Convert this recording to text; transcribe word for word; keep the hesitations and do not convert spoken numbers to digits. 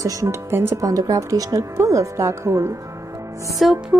Position depends upon the gravitational pull of black hole. So